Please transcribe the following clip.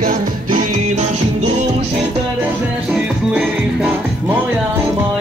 Ти наші душі бережеш від лиха, моя.